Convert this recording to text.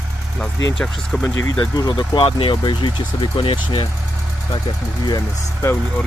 Na zdjęciach wszystko będzie widać dużo dokładniej, obejrzyjcie sobie koniecznie. Tak jak mówiłem, jest w pełni.